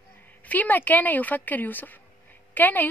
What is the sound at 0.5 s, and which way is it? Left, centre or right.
A woman's voice, left.